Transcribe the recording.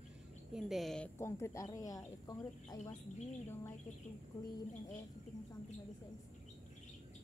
In the concrete area. If concrete I was be don't like it to clean and everything, something like this, guys.